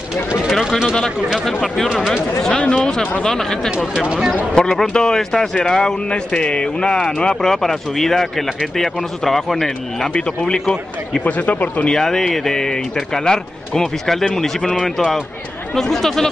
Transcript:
Y creo que hoy nos da la confianza el Partido Revolucionario Institucional y no vamos a defraudar a la gente de Cuauhtémoc, ¿no? Por lo pronto esta será una nueva prueba para su vida, que la gente ya conoce su trabajo en el ámbito público y pues esta oportunidad de intercalar como fiscal del municipio en un momento dado. Nos gusta hacer las